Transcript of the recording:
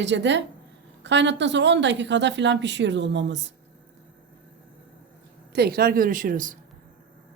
Derecede kaynattıktan sonra 10 dakikada filan pişiyor dolmamız. Tekrar görüşürüz.